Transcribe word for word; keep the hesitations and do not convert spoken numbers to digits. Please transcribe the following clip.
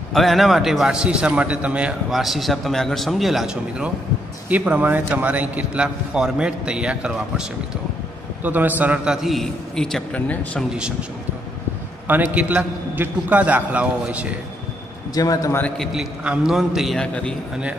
હવે આના માટે વાર્ષિક હિસાબ માટે તમે વાર્ષિક હિસાબ તમે આગળ સમજેલા છો મિત્રો, એ પ્રમાણે તમારે અહીં કેટલાક ફોર્મેટ તૈયાર કરવા પડશે મિત્રો, તો તમે સરળતાથી એ ચેપ્ટરને સમજી શકશો મિત્રો. અને કેટલાક જે ટૂંકા દાખલાઓ હોય છે, જેમાં તમારે કેટલીક આમનોંધ તૈયાર કરી અને.